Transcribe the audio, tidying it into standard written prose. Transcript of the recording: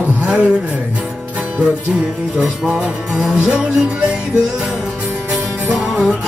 Huilen, nee, dat doe je niet als man. Zo is het leven van een.